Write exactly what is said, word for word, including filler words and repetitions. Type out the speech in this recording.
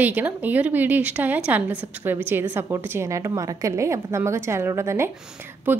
ഈ ഒരു വീഡിയോ ഇഷ്ടമായാൽ ചാനൽ സബ്സ്ക്രൈബ് ചെയ്ത് സപ്പോർട്ട് ചെയ്യാനായിട്ട് മറക്കല്ലേ. അപ്പം നമുക്ക് ചാനലിലൂടെ തന്നെ.